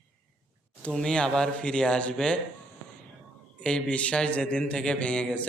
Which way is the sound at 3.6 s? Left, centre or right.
Centre.